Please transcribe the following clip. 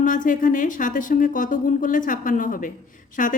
আছে এখানে, 7-এর সঙ্গে কত গুণ করলে 56 হবে? 7-এর।